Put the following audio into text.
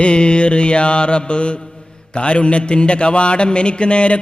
യാ റബ്ബ്. കാരുണ്യത്തിന്റെ കവാടം എനിക്ക് നേരെ.